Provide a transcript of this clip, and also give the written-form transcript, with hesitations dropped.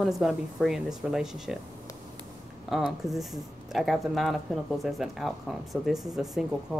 Is going to be free in this relationship. Because this is, I got the Nine of Pentacles as an outcome. So this is a single card.